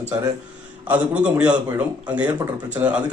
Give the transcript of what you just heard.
Sir, அது கொடுக்க முடியாத போயிடும். அங்கே ஏற்பட்ட பிரச்சனை. அதுக்கு.